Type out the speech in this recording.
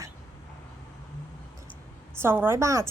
200 บาท